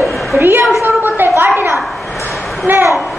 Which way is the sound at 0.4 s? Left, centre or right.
Right.